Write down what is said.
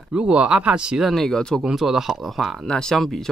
如果阿帕奇的那个做工做得好的话，那相比。